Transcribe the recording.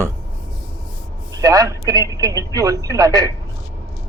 సాంస్కృతిక లిపి వచ్చి నగరి.